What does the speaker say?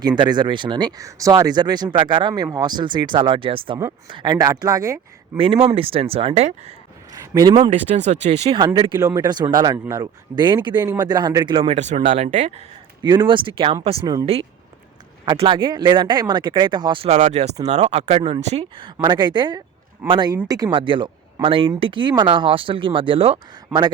ఇంత రిజర్వేషన్ అని. సో ఆ రిజర్వేషన్ ప్రకారం మేము hostel seats allot చేస్తాము. అండ్ అట్లాగే మినిమం డిస్టెన్స్, అంటే మినిమం డిస్టెన్స్ వచ్చేసి 100 కిలోమీటర్స్ ఉండాలంటున్నారు. దేనికి దేనికి మధ్యలో 100 కిలోమీటర్స్ ఉండాలంటే యూనివర్సిటీ క్యాంపస్ నుండి, అట్లాగే లేదంటే మనకి ఎక్కడైతే హాస్టల్ అలాట్ చేస్తున్నారో అక్కడి నుంచి మనకైతే మన ఇంటికి మధ్యలో, మన ఇంటికి మన హాస్టల్కి మధ్యలో మనకి.